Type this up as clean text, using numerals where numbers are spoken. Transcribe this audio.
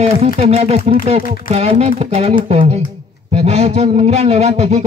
Pedacito me has descrito cabalmente, cabalito. Me has hecho un gran levante aquí.